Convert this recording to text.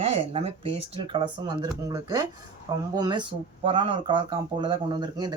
எல்லாமே பேஸ்டல் கலர்ஸும் வந்திருக்கு உங்களுக்கு. ரொம்பவுமே சூப்பரான ஒரு கலர் காம்போவில் தான் கொண்டு வந்திருக்குங்க. இந்த.